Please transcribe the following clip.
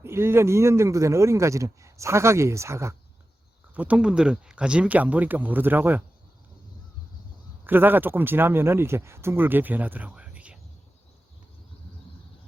1년, 2년 정도 되는 어린 가지는 사각이에요, 사각. 보통 분들은 관심 있게 안 보니까 모르더라고요. 그러다가 조금 지나면은 이렇게 둥글게 변하더라고요, 이게.